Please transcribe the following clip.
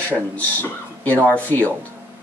In our field.